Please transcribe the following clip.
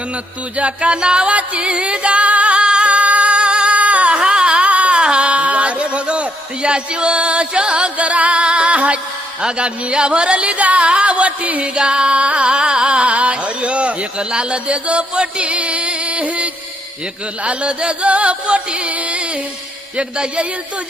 न तुझ्या का नावाची गा अरे भगत. या शिव शंकरा अगा मिया भरली गावठी गाय. हरिहर. एक लाल दे जो पोटी, एक लाल दे जो पोटी, एकदा येईल तुझ्या.